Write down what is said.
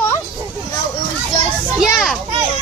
No, it was just... Yeah.